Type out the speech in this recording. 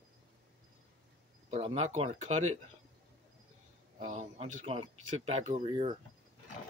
But I'm not going to cut it. I'm just going to sit back over here.